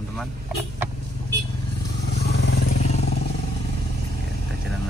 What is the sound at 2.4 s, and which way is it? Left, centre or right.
Vehicle, left.